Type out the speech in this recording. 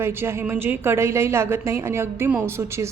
आहे, म्हणजे कढईलाही लागत नाही आणि अगदी मऊसूत.